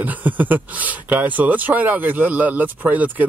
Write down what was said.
Guys, so let's try it out, guys. Let's pray. Let's get